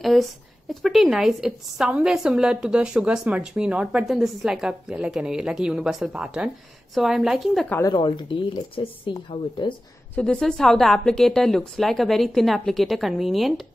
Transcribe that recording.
It's pretty nice. It's somewhere similar to the Sugar Smudge Me Not, but then this is like a universal pattern. So I'm liking the color already. Let's just see how it is. So this is how the applicator looks like, a very thin applicator, convenient.